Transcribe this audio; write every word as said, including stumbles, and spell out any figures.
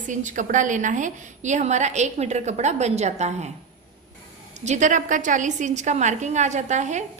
Inch कपड़ा लेना है। ये हमारा एक मीटर कपड़ा बन जाता है। जिधर आपका चालीस इंच का मार्किंग आ जाता है।